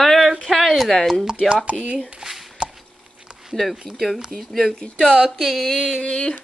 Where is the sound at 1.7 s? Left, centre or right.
Left.